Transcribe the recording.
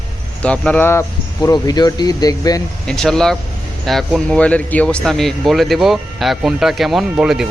তো আপনারা পুরো ভিডিওটি দেখবেন, ইনশাল্লাহ কোন মোবাইলের কী অবস্থা আমি বলে দেব, কোনটা কেমন বলে দেব।